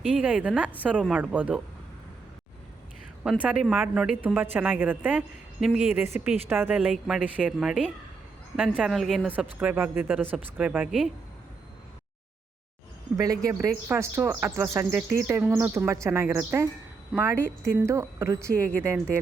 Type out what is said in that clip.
ಈಗ ಇದನ್ನು ಸರ್ವ್ ಮಾಡ್ಬೋದು. ಒಂದು ಸಾರಿ ಮಾಡಿ ನೋಡಿ, ತುಂಬ ಚೆನ್ನಾಗಿರುತ್ತೆ. ನಿಮಗೆ ಈ ರೆಸಿಪಿ ಇಷ್ಟ ಆದರೆ ಲೈಕ್ ಮಾಡಿ, ಶೇರ್ ಮಾಡಿ. ನನ್ನ ಚಾನಲ್ಗೆ ಇನ್ನೂ ಸಬ್ಸ್ಕ್ರೈಬ್ ಆಗದಿದ್ದರೂ ಸಬ್ಸ್ಕ್ರೈಬ್ ಆಗಿ. ಬೆಳಗ್ಗೆ ಬ್ರೇಕ್ಫಾಸ್ಟು ಅಥವಾ ಸಂಜೆ ಟೀ ಟೈಮ್ಗೂ ತುಂಬ ಚೆನ್ನಾಗಿರುತ್ತೆ. ಮಾಡಿ ತಿಂದು ರುಚಿ ಹೇಗಿದೆ ಅಂತೇಳಿ.